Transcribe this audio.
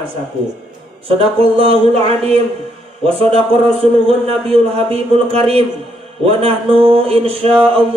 Saku. Sadaqallahul azim wa sadaqa rasuluhun nabiyul habibul karim wa nahnu insyaallah.